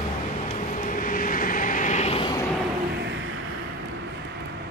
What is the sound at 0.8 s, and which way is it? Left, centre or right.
Vehicle, left.